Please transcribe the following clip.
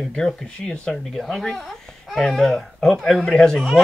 Girl, because she is starting to get hungry. And I hope everybody has a